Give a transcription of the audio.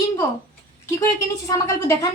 কিনবো কি করে কিনেছিস আমাকে অল্প দেখান।